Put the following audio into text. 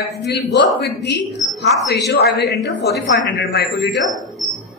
I will work with the half ratio. I will enter 4500 microliter.